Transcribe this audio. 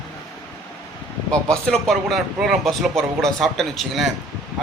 இப்போ பஸ்ஸில் போகிற கூட, ப்ரோக்ராம் பஸ்ஸில் போகிறப்ப கூட சாப்பிட்டேன்னு வச்சிங்களேன்.